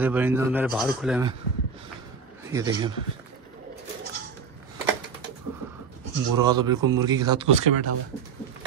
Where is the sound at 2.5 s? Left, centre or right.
Centre.